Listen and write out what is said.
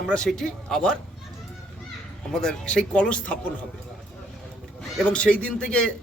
আমরা সেটি আবার আমাদের সেই কলস স্থাপন হবে এবং সেই দিন থেকে।